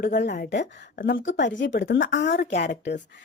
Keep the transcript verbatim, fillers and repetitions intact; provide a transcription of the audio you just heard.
കളിലായിട്ട് നമുക്ക് പരിചയപ്പെടുത്തുന്ന ആറ് ക്യാരക്ടേഴ്സ്.